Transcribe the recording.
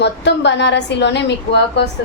మొత్తం బనారసీలోనే మీకు వర్క్ వస్తుంది.